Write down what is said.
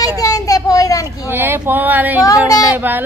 అయితే అయిందే పోయేదానికి. ఏ పోవాలి, ఇంటికాడ ఉండే.